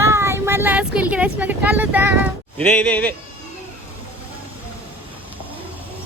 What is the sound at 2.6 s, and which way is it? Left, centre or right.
Speech, centre.